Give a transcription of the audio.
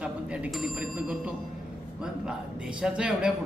आपण त्या ठिकाणी प्रयत्न करतो. पण देशाचा एवढ्या.